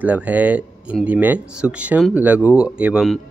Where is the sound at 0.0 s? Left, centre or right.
Centre.